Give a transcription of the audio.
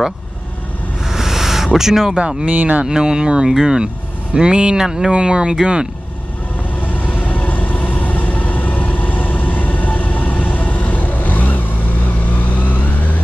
Bro. What you know about me not knowing where I'm going? Me not knowing where I'm going.